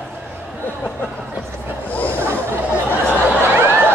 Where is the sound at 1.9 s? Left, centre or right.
Left.